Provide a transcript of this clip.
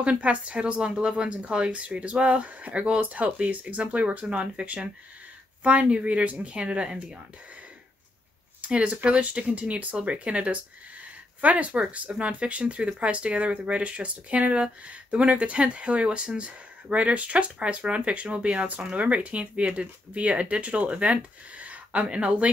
Welcome to pass the titles along to loved ones and colleagues to read as well. Our goal is to help these exemplary works of nonfiction find new readers in Canada and beyond. It is a privilege to continue to celebrate Canada's finest works of nonfiction through the prize together with the Writers' Trust of Canada. The winner of the 10th Hilary Weston's Writers' Trust Prize for Nonfiction will be announced on November 18th via a digital event. And a link